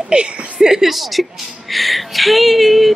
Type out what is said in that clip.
Hey.